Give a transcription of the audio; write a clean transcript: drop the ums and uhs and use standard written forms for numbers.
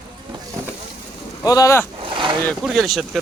हो दादा, अरे, कुठे गेले शेतकरी?